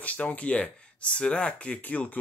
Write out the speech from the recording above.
Questão que é, será que aquilo que